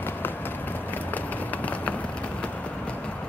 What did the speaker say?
(no speech)